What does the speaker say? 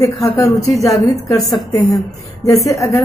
दिखाकर रुचि जागृत कर सकते हैं। जैसे अगर।